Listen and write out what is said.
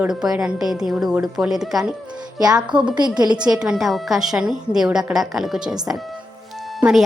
ఓడిపోయాడంటే దేవుడు ఓడిపోలేదు, కానీ యాకోబుకి గెలిచేటువంటి అవకాశాన్ని దేవుడు అక్కడ కలుగు చేశాడు. మరి.